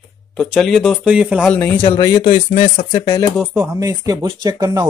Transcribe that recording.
तो चलिए दोस्तों, ये फिलहाल नहीं चल रही है। तो इसमें सबसे पहले दोस्तों हमें इसके बुश चेक करना।